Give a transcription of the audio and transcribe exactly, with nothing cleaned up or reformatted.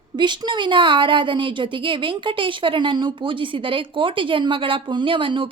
ವಿಷ್ಣುವಿನ ಆರಾಧನೆ ಜೊತೆಗೆ ವೆಂಕಟೇಶ್ವರನನ್ನು ಪೂಜಿಸಿದರೆ ಕೋಟಿ ಜನ್ಮಗಳ ಪುಣ್ಯವನ್ನು.